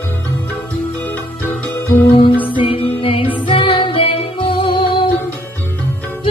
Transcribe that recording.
Wong sing neng sandingmu.